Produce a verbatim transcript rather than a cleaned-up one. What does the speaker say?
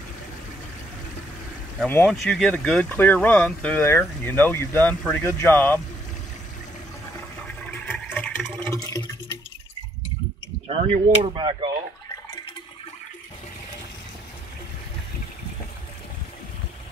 And once you get a good clear run through there, you know you've done a pretty good job. Turn your water back off.